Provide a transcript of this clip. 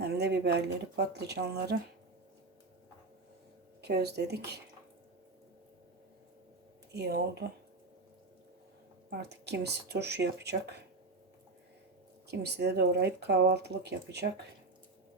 Hem de biberleri, patlıcanları közledik. İyi oldu. Artık kimisi turşu yapacak. Kimisi de doğrayıp kahvaltılık yapacak.